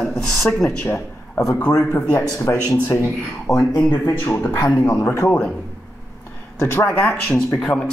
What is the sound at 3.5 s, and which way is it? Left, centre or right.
Speech, left.